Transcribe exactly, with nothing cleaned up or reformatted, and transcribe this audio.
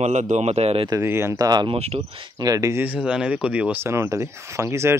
వల్ల దోమ తయారవుతుంది. అంతా ఆల్మోస్ట్ ఇంకా డిసీజెస్ అనేది కొద్దిగా వస్తూనే ఉంటుంది. ఫంగిసైడ్స్.